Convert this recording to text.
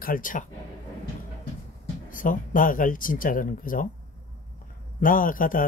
갈차. 그래서 나아갈 진짜라는 거죠. 나아가다.